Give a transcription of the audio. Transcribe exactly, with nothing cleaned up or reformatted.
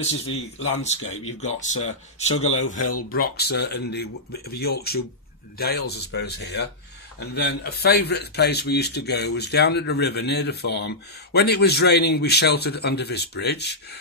This is the landscape. You've got uh, Sugarloaf Hill, Broxah, and the, the Yorkshire Dales, I suppose, here. And then a favourite place we used to go was down at the river near the farm. When it was raining, we sheltered under this bridge.